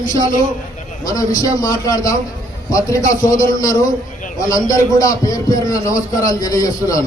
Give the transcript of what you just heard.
నిమిషాలు మన విషయం మాట్లాడదాం. పత్రికా సోదరులు ఉన్నారు, వాళ్ళందరూ కూడా పేరు పేరున నమస్కారాలు తెలియజేస్తున్నాను.